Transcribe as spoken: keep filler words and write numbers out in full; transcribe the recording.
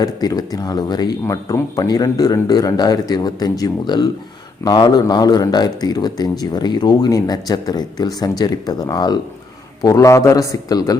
இருபத்தி நாலு வரை மற்றும் பன்னிரெண்டு ரெண்டு ரெண்டாயிரத்தி இருபத்தஞ்சி முதல் நாலு நாலு ரெண்டாயிரத்தி இருபத்தஞ்சி வரை ரோகிணி நட்சத்திரத்தில் சஞ்சரிப்பதனால் பொருளாதார சிக்கல்கள்.